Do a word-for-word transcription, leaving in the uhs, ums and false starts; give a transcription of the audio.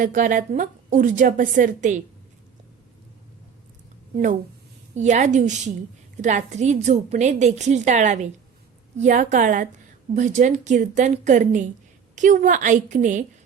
नकारात्मक ऊर्जा पसरते. नऊ. या दिवशी रात्री झोपणे देखील टाळावे. या काळात भजन कीर्तन करणे किंवा ऐकणे.